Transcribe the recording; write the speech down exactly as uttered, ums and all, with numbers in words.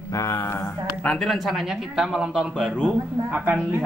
Nah, nanti rencananya kita malam tahun baru akan lihat.